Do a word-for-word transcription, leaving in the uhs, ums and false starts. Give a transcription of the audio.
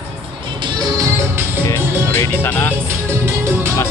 Okey, ready sana.